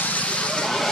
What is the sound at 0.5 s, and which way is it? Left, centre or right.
Vehicle, centre.